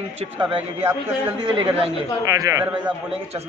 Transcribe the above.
Chips का packet, ये आप कैसे जल्दी से लेकर जाएंगे। अच्छा। अदरवाइज आप बोलेंगे चश्मा।